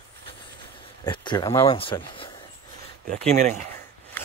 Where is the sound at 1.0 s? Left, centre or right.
Centre.